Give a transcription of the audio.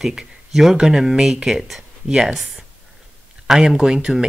You're gonna make it. Yes. I am going to make.